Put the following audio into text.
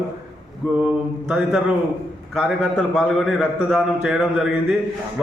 తదితరులు కార్యకర్తలు పాల్గొని రక్తదానం చేయడం జరిగింది.